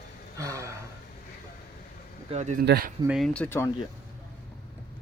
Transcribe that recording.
നമുക്ക് ആദ്യം ഇതിന്റെ main switch on ചെയ്യാം.